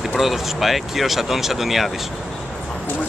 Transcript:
Αντιπρόεδρος της ΠΑΕ, κύριος Αντώνης Αντωνιάδης.